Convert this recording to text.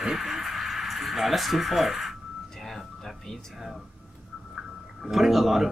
Nah, that's too far. Damn, that painting. We're putting a lot of.